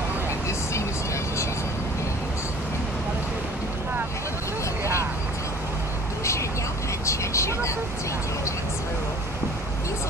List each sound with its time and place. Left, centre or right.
7.1 s vehicle: left